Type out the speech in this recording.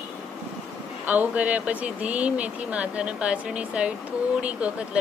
આવું કર્યા પછી ધીમેથી માથાને પાછળની સાઈડ થોડીક વખત.